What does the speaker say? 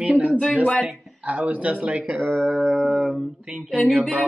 Doing what? I was just like thinking And you about.